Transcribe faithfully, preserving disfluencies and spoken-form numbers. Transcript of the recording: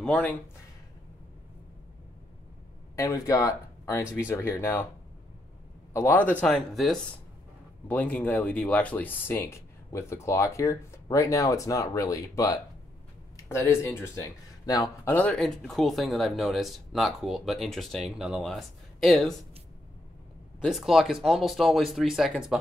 Morning. And we've got our N T P server here. Now, a lot of the time, this blinking L E D will actually sync with the clock here. Right now, it's not really, but that is interesting. Now, another in- cool thing that I've noticed, not cool, but interesting nonetheless, is this clock is almost always three seconds behind.